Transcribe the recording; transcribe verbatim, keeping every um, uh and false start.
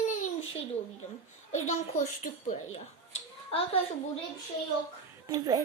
Bir şey duydum. O yüzden koştuk buraya. Arkadaşlar, burada bir şey yok. Evet.